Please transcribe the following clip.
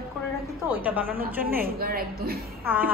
করে রাখি তো ওইটা বানানোর জন্য। সুগার একদম।